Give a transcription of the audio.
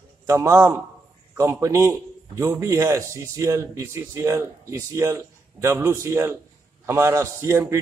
तमाम कंपनी जो भी है, CCL, BCCL, ECL, WCL, हमारा CMP।